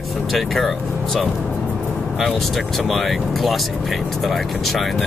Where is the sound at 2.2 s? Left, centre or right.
Centre.